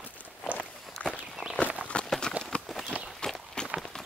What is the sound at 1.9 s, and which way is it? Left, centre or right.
Clip-clop, left.